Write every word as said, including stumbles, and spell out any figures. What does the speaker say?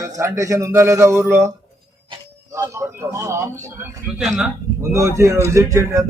Sanitation ఉందా లేదా ఊర్లో? ముందు వచ్చి విజిట్ చేయండి.